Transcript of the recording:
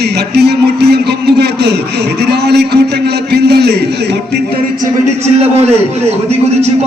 തട്ടിയും മുട്ടിയും കൊമ്പുകോർത്ത് എതിരാളി കൂട്ടങ്ങളെ പിന്തള്ളി പൊട്ടിത്തെറിച്ച് വെടിച്ചില്ല പോലെ കൊതി കുതിച്ച്.